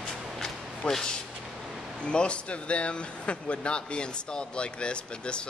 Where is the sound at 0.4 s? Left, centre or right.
Centre.